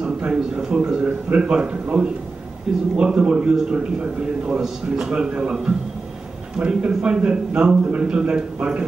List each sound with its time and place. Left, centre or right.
0.0 s a sound: centre
2.7 s a man's voice: centre
6.6 s a man's voice: centre